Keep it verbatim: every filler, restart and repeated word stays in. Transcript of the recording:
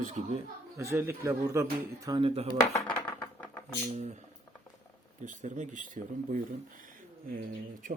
Gibi. Özellikle burada bir tane daha var. Ee, göstermek istiyorum. Buyurun. Ee, çok.